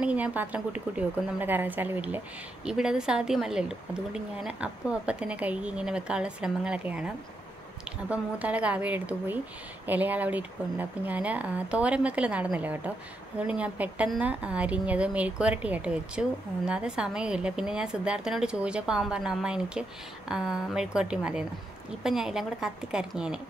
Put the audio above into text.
ഞാൻ പാത്രം കൂട്ടി കൂട്ടി വെക്കും നമ്മുടെ കറാച്ചാല വീട്ടിൽ. ഇവിടെ അത് സാധ്യമല്ലല്ലോ. അതുകൊണ്ട് ഞാൻ അപ്പോൾ തന്നെ കഴുകി ഇങ്ങനെ വെക്കാനുള്ള ശ്രമങ്ങളൊക്കെയാണ്. അപ്പോൾ മൂത്താൾ കാവ്യയുടെ അടുത്ത് പോയി, ഇലയാൾ അവിടെ ഇരിപ്പുണ്ട്. അപ്പോൾ ഞാൻ തോരൻ വെക്കൽ നടന്നില്ല കേട്ടോ. അതുകൊണ്ട് ഞാൻ പെട്ടെന്ന് അരിഞ്ഞത് മെഴുക്കുവരട്ടിയായിട്ട് വെച്ചു. ഒന്നാമത്തെ സമയമില്ല. പിന്നെ ഞാൻ സിദ്ധാർത്ഥനോട് ചോദിച്ചപ്പോൾ അവൻ പറഞ്ഞു, അമ്മ എനിക്ക് മെഴുക്കുവരട്ടി മതിയെന്ന്. ഇപ്പം ഞാൻ എല്ലാം കൂടെ കത്തിക്കരിഞ്ഞേനെ.